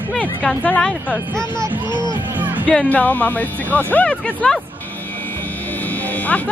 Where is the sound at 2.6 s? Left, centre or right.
Centre.